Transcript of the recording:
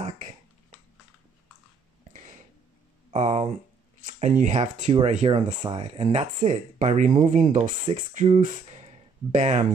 And you have two right here on the side. And that's it. By removing those 6 screws, bam,